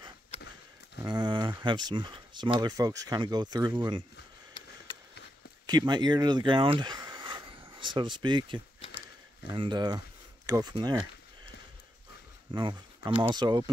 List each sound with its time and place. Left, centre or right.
1.0 s speech: centre
5.7 s speech: centre
12.5 s speech: centre